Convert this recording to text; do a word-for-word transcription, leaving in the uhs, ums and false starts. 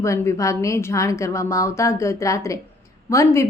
One વિભાગને જાણ કરવામાં આવતા ગત રાત્રે વન વિભાગ.